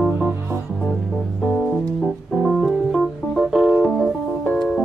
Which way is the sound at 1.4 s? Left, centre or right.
Centre.